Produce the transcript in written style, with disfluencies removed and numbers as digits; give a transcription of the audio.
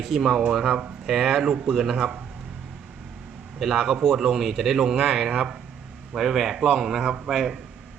ขี้เมานะครับ แท้ลูกปืนนะครับ เวลาข้าวโพดลงนี่จะได้ลงง่ายนะครับ ไว้แหวกร่องนะครับ ไว้